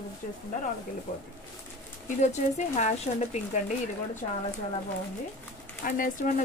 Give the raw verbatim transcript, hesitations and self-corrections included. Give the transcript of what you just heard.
Book చేసుకుంటారో వాళ్ళకి వెళ్ళిపోతుంది. ఇది వచ్చేసి hash and pink అండి. ఇది కూడా చాలా చాలా బాగుంది. And next one.